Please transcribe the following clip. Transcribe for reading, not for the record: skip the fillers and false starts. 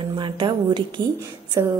అనమాట ఊరికి. సో.